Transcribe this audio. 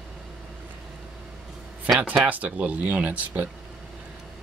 Fantastic little units, but